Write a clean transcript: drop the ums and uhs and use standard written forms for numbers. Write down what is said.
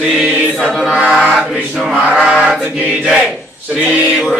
श्री सद्गुरुनाथ विष्णू महाराज की जय. श्री गुरु.